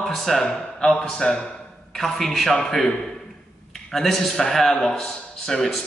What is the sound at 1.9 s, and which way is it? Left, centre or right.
A man's voice, centre.